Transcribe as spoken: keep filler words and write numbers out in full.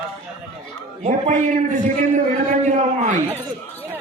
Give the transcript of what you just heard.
ముప్పై ఎనిమిది సెకండ్లు వెనుకంజలో ఉన్నాయి.